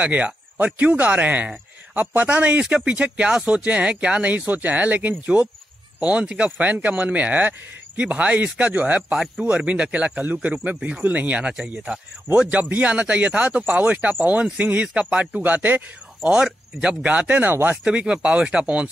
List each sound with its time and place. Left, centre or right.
0.0 s speech: right
15.4 s speech: right
16.4 s speech: centre; by 17.7 s right
17.8 s speech: centre